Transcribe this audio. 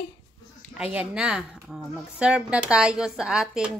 Ayan na. Oh, mag-serve na tayo sa ating